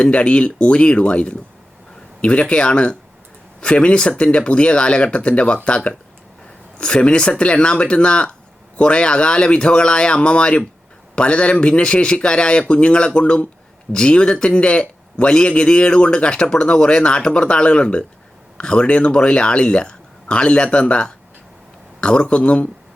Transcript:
അടിയിൽ ഊരിയിടുമായിരുന്നു. ഇവരൊക്കെയാണ് ഫെമിനിസത്തിന്റെ പുതിയ കാലഘട്ടത്തിന്റെ വക്താക്കൾ. ഫെമിനിസത്തിൽ എണ്ണാൻ പറ്റുന്ന കുറേ അകാല വിധവകളായ അമ്മമാരും പലതരം ഭിന്നശേഷിക്കാരായ കുഞ്ഞുങ്ങളെ കൊണ്ടും ജീവിതത്തിന്റെ വലിയ ഗതികേട് കൊണ്ട് കഷ്ടപ്പെടുന്ന കുറേ നാട്ടുമ്പുറത്തെ ആളുകളുണ്ട്. അവരുടെയൊന്നും പുറകിൽ ആളില്ല. ആളില്ലാത്ത എന്താ? അവർക്കൊന്നും.